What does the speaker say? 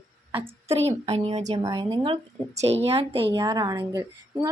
അത്രയും അനുയോജ്യമായ, നിങ്ങൾ ചെയ്യാൻ തയ്യാറാണെങ്കിൽ നിങ്ങൾ.